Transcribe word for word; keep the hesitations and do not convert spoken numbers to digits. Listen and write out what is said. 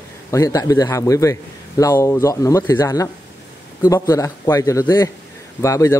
Còn hiện tại bây giờ hàng mới về, lau dọn nó mất thời gian lắm. Cứ bóc ra đã, quay cho nó dễ. Và bây giờ.